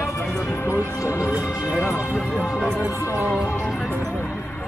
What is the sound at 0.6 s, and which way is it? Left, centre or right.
Speech, left.